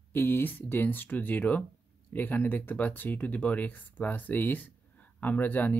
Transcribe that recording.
H tends to 0। এখানে দেখতে পাচ্ছি e to the power x plus h। আমরা জানি।